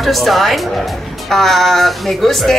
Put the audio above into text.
Stein, me gusta.